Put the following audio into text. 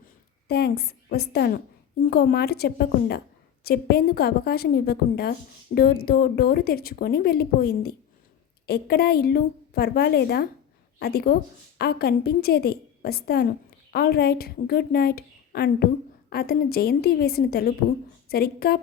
Thanks, వస్తాను. ఇంకో మాట చెప్పకుండా, చెప్పేందుకు అవకాశం ఇవ్వకుండా డోరు తెరుచుకొని వెళ్ళిపోయింది. ఎక్కడా ఇల్లు? ఫర్వాలేదా? అదిగో ఆ కనిపించేదే. వస్తాను. All right, good night అంటూ అతను జయంతి వేసిన తలుపు సరిగ్గా.